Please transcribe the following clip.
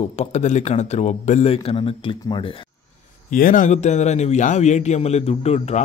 ಪಕ್ಕದಲ್ಲಿ ಕಾಣುತ್ತಿರುವ bell ಐಕನನ್ನು click ಮಾಡಿ. ಏನಾಗುತ್ತೆ ಅಂದರೆ, ನೀವು ಯಾವ ATM ಅಲ್ಲಿ ದುಡ್ಡು ಡ್ರಾ